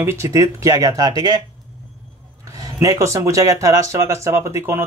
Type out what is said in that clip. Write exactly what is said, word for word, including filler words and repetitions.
भी चित्रित किया गया था, ठीक है। नेक्स्ट क्वेश्चन पूछा गया था, राज्यसभा का सभापति कौन?